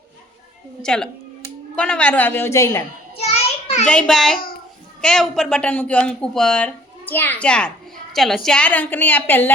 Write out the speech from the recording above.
ચલો, કોનો વારો આવ્યો? જયલાલ. જયભાઈ, કયા ઉપર બટન મૂક્યું? અંક ઉપર? 4. ચલો, 4 અંકની આ પહેલા.